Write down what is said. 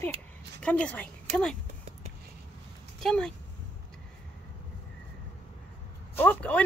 Here. Come this way. Come on. Come on. Oh, going.